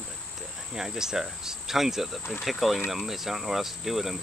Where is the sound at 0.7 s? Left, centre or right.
Centre.